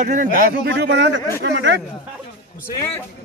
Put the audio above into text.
Dasu video बना।